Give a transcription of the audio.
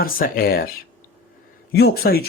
Varsa eğer. Yoksa hiç.